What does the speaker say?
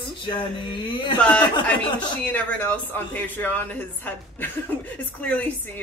Jenny. But I mean, she and everyone else on Patreon is clearly seen.